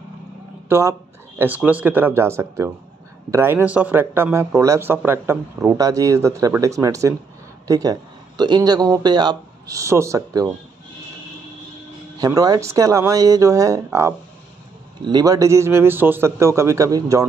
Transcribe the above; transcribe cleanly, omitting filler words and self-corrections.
तो आप एस्कुलस की तरफ जा सकते हो। Dryness of rectum है, prolapse of rectum, Ruta G is the therapeutics medicine, ठीक है। तो इन जगहों पे आप सोच सकते हो। हेमरॉइड्स के अलावा ये जो है आप लीवर डिजीज में भी सोच सकते हो कभी कभी।